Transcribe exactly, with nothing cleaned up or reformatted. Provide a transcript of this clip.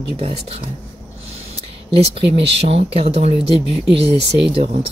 Du bas astral. L'esprit méchant, car dans le début, ils essayent de rentrer.